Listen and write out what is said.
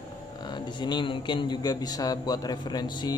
Di sini mungkin juga bisa buat referensi.